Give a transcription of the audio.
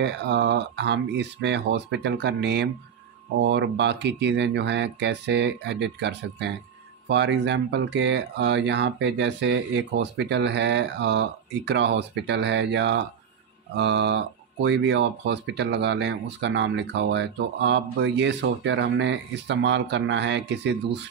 हम इसमें हॉस्पिटल का नेम और बाकी चीज़ें जो हैं कैसे एडिट कर सकते हैं। फॉर एग्ज़ाम्पल के यहाँ पे जैसे एक हॉस्पिटल है, इकरा हॉस्पिटल है या कोई भी आप हॉस्पिटल लगा लें, उसका नाम लिखा हुआ है। तो आप ये सॉफ्टवेयर हमने इस्तेमाल करना है किसी दूसरे।